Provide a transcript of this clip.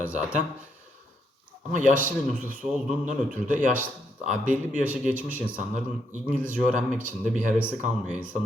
Zaten. Ama yaşlı bir nüfusu olduğundan ötürü de belli bir yaşı geçmiş insanların İngilizce öğrenmek için de bir hevesi kalmıyor. İnsanın.